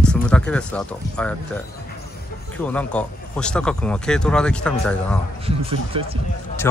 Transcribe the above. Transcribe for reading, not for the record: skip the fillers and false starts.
積むだけです。あとああやって今日なんか星高君は軽トラで来たみたいだな。違